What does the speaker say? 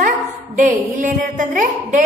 Day. ಇಲ್ಲಿ ಏನಿರುತ್ತಂದ್ರೆ day.